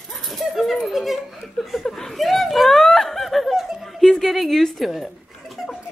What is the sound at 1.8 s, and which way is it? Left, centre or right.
Snicker, centre.